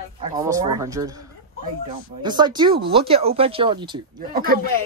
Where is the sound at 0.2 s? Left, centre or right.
Centre.